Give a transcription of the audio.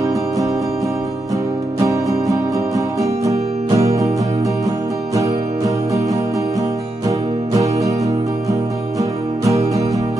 (no speech)